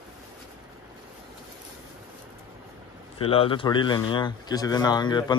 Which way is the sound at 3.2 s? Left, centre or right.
Centre.